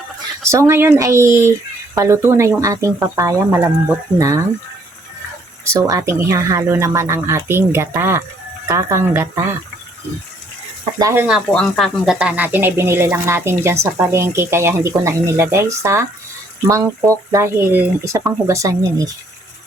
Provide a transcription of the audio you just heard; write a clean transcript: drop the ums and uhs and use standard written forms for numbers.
So ngayon ay paluto na yung ating papaya, malambot na. So ating ihahalo naman ang ating gata, kakang gata. At dahil nga po ang kakang gata natin ay binili lang natin dyan sa palengke, kaya hindi ko na inilagay sa mangkok dahil isa pang hugasan yan eh.